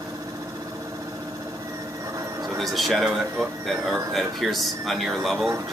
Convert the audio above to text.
So if there's a shadow that appears on your level,